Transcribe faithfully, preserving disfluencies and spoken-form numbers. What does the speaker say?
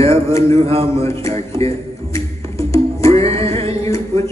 Never knew how much I cared. When you put